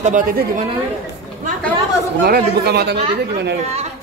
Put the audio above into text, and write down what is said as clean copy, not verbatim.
Mata batinnya gimana, Li? Kemarin dibuka mata batinnya gimana, Li?